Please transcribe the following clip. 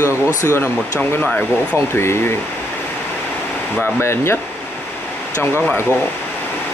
Gỗ sưa là một trong cái loại gỗ phong thủy và bền nhất trong các loại gỗ.